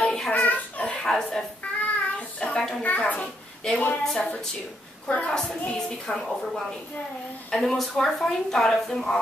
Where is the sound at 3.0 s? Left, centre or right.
Left.